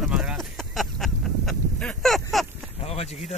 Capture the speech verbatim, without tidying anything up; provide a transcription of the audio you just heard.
Más grande. La boca chiquita.